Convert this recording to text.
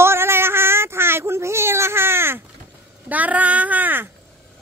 อะไรล่ะคะถ่ายคุณพี่ละค่ะ ดาราค่ะ